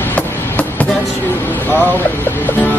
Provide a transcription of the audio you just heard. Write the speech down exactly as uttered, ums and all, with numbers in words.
That you would always be mine.